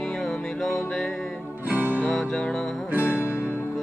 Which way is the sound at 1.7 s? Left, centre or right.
Right.